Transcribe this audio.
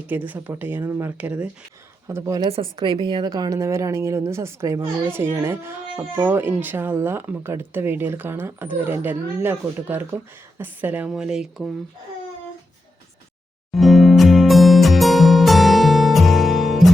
ചെയ്ത് സപ്പോർട്ട് ചെയ്യാനൊന്നും മറക്കരുത്. അതുപോലെ സബ്സ്ക്രൈബ് ചെയ്യാതെ കാണുന്നവരാണെങ്കിൽ ഒന്ന് സബ്സ്ക്രൈബും കൂടി ചെയ്യണേ. അപ്പോൾ ഇൻഷാ അല്ലാ നമുക്ക് അടുത്ത വീഡിയോയിൽ കാണാം. അതുവരെ എന്റെ എല്ലാ കൂട്ടുകാർക്കും അസ്സലാമു അലൈക്കും.